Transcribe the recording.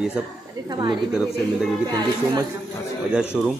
ये सब इन लोगों की तरफ से मिला, जो कि thank you so much Bajaj showroom.